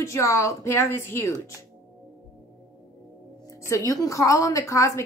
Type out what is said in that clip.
Y'all. The payoff is huge. So you can call on the cosmic